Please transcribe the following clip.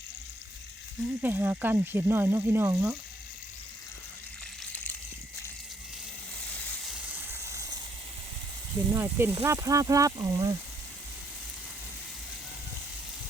อุ้ยไปหากันเขียดหน่อยเนาะพี่น้องเนาะ เขียดหน่อยเต้นพลาบพลาบพลาบออกมา